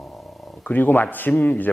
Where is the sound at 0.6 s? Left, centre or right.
Left.